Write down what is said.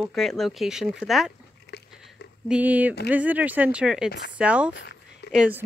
Great location for that. The visitor center itself is